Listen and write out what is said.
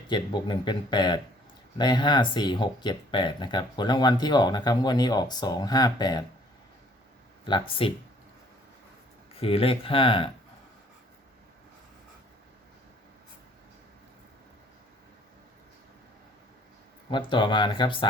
7บวก1เป็น 8 ได้ 5 4 6 7 8 นะครับ ผลรางวัลที่ออกนะครับงวดนี้ออก 258 หลัก 10 คือเลข 5 งวดต่อมานะครับ